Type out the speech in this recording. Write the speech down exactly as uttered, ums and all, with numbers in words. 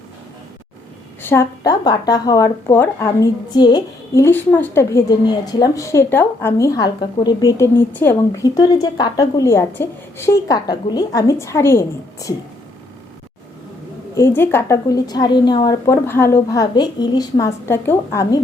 শাকটা বাটা হওয়ার পর আমি যে ইলিশ মাছটা ভেজে নিয়েছিলাম সেটাও আমি হালকা করে বেটে নিচ্ছি এবং ভিতরে যে কাঁটাগুলি আছে সেই কাঁটাগুলি আমি ছাড়িয়ে নিচ্ছি। এই যে কাঁটাগুলি ছাড়িয়ে নেওয়ার পর ভালোভাবে ইলিশ মাছটাকেও আমি।